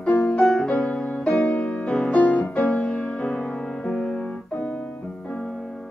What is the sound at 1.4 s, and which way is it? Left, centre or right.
Music, left.